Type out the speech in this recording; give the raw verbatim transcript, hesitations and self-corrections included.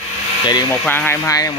Chạy điện một pha hai mươi hai.